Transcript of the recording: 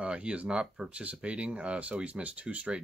He is not participating, so he's missed 2 straight.